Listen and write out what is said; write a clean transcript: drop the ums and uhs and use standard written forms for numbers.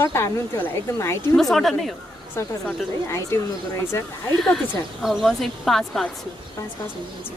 Shirt हान्नुहुन्थ्यो होला, एकदम high tea. म सर्टर नै हो। सर्टर हुनुहुन्छ है, हाइटी हुनुहुँदो रहेछ। हाइट कति छ? म चाहिँ 5'5" छु। 5'5" हुनुहुन्छ।